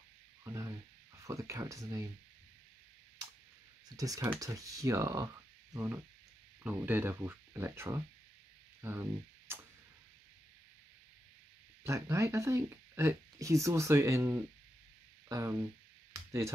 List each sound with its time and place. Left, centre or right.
0.4 s a sound: centre
1.2 s speech: centre
3.9 s speech: centre
11.8 s speech: centre